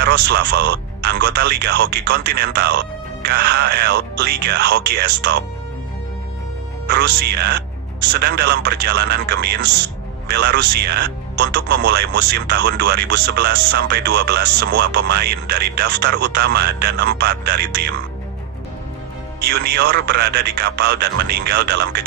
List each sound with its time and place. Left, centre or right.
0.0 s speech: right
6.9 s speech: right
19.5 s speech: right